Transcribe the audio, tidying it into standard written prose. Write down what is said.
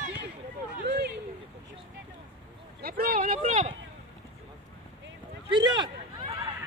Направо, направо! Вперед!